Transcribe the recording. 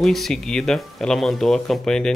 Em seguida, ela mandou a campanha de